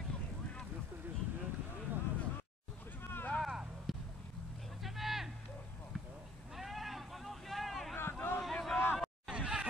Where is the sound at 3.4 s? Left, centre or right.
Centre.